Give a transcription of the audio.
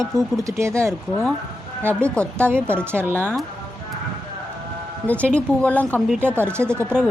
பூ கொடுத்துட்டே தான் இருக்கும். அதை அப்படியே கொத்தாவே பறிச்சிடலாம். இந்த செடி பூவெல்லாம் கம்ப்ளீட்டாக பறித்ததுக்கப்புறம்.